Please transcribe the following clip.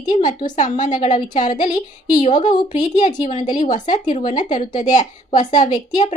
ಮತ್ತು ಸಂಬಂಧಗಳ ವಿಚಾರದಲ್ಲಿ ಈ ಯೋಗವು ಪ್ರೀತಿಯ ಜೀವನದಲ್ಲಿ ಹೊಸ ತಿರುವನ್ನು ತರುತ್ತದೆ. ಹೊಸ ವ್ಯಕ್ತಿಯ.